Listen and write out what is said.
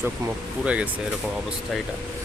চোখ মুখ পুড়ে গেছে, এরকম অবস্থা এটা।